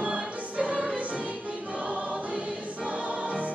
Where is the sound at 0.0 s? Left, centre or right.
Right.